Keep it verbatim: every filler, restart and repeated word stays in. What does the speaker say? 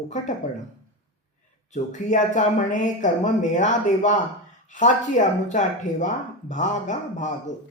चोखटपण. चोखियाचा म्हणे कर्म मेळा देवा, हाची आमुचा ठेवा भागा भाग.